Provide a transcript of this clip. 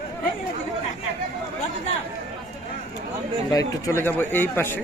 আমরা একটু চলে যাব এই পাশে।